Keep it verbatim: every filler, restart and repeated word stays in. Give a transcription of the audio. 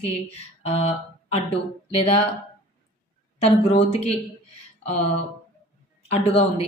అడ్డు లేదా తన గ్రోత్కి అడ్డుగా ఉంది.